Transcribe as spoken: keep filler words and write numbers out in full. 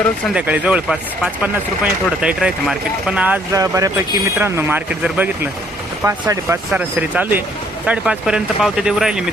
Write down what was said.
रोज संध्याकाळी जवळपास पाच पन्नास रुपये थोडं टाईट राहायचं मार्केट, पण आज अ, बऱ्यापैकी मित्रांनो मार्केट जर बघितलं तर पाच साडेपाच सरासरी चालू आहे. साडेपाचपर्यंत पावते देऊ राहिली.